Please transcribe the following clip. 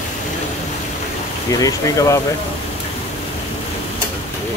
ये रेशमी कबाब है।